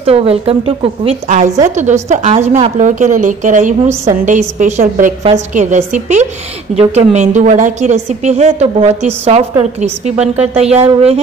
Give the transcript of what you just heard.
तो welcome to cook with Aiza. तो दोस्तों आज मैं आप लोगों के लिए लेकर आई हूँ Sunday special breakfast की रेसिपी, जो कि मेंदू वड़ा की रेसिपी है। तो बहुत ही सॉफ्ट और क्रिस्पी बनकर तैयार हुए हैं।